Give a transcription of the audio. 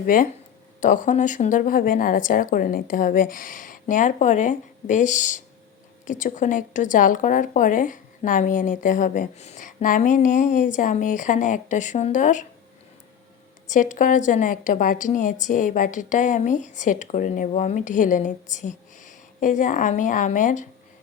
তখনও সুন্দরভাবে নাড়াচাড়া করে নিতে হবে। নেওয়ার পরে বেশ কিছুক্ষণ একটু জাল করার পরে নামিয়ে নিতে হবে। নামিয়ে নিয়ে এই যে আমি এখানে একটা সুন্দর সেট করার জন্য একটা বাটি নিয়েছি, এই বাটিটাই আমি সেট করে নেব। আমি ঢেলে নিচ্ছি। এই যে আমি আমের